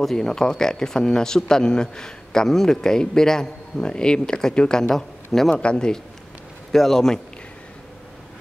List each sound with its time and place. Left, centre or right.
0.0 s speech: centre
5.6 s a man's voice: centre
6.7 s speech: centre